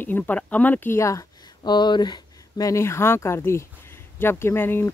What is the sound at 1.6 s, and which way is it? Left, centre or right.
Speech, left.